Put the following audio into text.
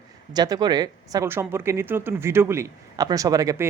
যাতে করে ছাগল সম্পর্কে নিত্য নতুন ভিডিওগুলি আপনারা সবার আগে পেয়ে।